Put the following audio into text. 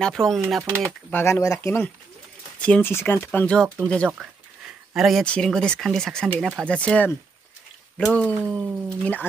Naprong napronge bagan ua dakeming. Chiring chisikan tipangjok, dongjajok. Aro ia chiringkode skangde saksan re·na pa·jachim. Bilongen.